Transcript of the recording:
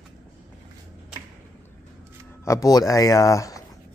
I bought a